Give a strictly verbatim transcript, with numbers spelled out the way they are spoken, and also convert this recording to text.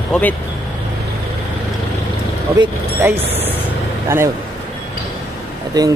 Obit. Obit, guys. Ano yun? Ito yung